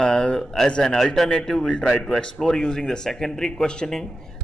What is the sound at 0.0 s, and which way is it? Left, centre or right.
Speech, centre.